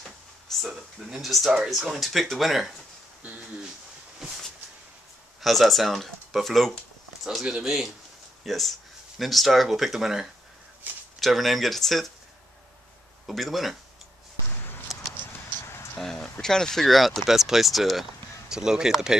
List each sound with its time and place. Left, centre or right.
0.0 s a sound: centre
1.7 s speech: centre
4.2 s a sound: centre
5.4 s speech: centre
7.4 s speech: centre
8.5 s speech: centre
11.1 s speech: centre
13.3 s speech: centre
14.9 s a sound: centre
15.6 s a sound: left
16.0 s speech: centre
18.5 s speech: centre